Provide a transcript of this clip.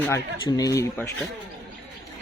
আর কিছু নেই এই পাশটা।